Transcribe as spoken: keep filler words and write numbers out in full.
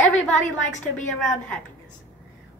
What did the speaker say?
Everybody likes to be around happiness.